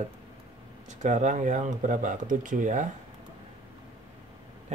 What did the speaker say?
Sekarang yang berapa? Ketujuh ya.